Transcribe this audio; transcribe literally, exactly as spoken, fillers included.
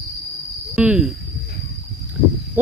Ừ.